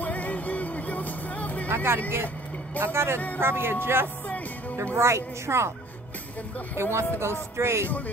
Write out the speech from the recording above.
I gotta probably adjust the right trunk. It wants to go straight.